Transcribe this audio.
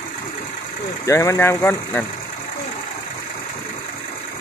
เดี๋ยวให้มันยามก่อน นั่น